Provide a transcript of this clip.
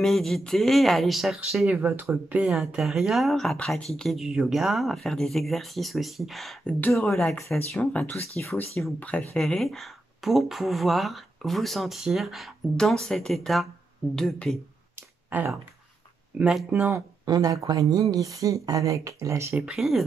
Méditer, à aller chercher votre paix intérieure, à pratiquer du yoga, à faire des exercices aussi de relaxation, enfin tout ce qu'il faut si vous préférez, pour pouvoir vous sentir dans cet état de paix. Alors, maintenant, on a Kuan Yin ici avec lâcher prise.